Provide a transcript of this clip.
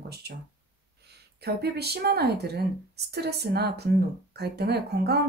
것이죠. 결핍이 심한 아이들은 스트레스나 분노, 갈등을 건강한